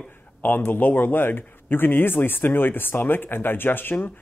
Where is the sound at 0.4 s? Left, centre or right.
Left.